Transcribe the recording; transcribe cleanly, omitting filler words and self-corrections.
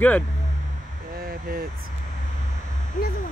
Good. Good hits. Another one.